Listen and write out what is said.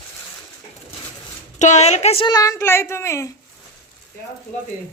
Toil कशाला आणलाय तुम्ही? तुला ते.